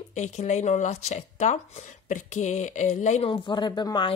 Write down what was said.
E che lei non l'accetta perché lei non vorrebbe mai.